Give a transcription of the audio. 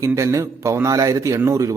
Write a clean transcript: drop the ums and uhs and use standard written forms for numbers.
ക്വിന്റലിന് 14,800 രൂപ.